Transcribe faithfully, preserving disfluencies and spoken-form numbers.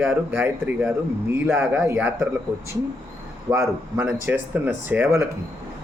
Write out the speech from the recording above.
గారు, గాయత్రి గారు మీలాగా యాత్రలకు వచ్చి వారు మనం చేస్తున్న సేవలకి.